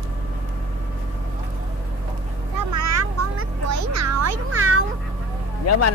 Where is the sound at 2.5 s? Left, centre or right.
Right.